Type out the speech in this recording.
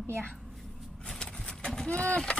Ya.